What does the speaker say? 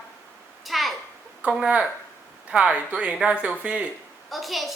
ใช่ กล้องหน้าถ่ายตัวเองได้เซลฟี่ โอเค